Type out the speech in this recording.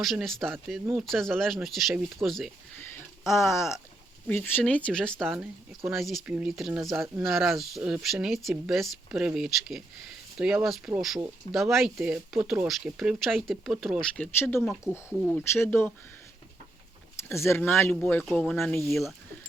Може не стати. Ну, це в залежності ще від кози. А від пшениці вже стане, як вона з'їсть півлітри на раз пшениці без привички. То я вас прошу, давайте потрошки, привчайте потрошки, чи до макуху, чи до зерна любого, якого вона не їла.